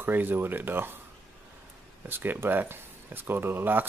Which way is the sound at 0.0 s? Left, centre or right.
Right.